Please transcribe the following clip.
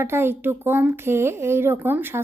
একটু কম খেয়ে এই রকম।